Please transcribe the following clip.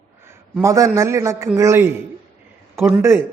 மத நல்லிணக்கங்களை கொண்டு.